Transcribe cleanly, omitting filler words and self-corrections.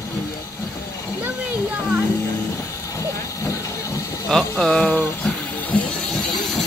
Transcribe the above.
Uh-oh.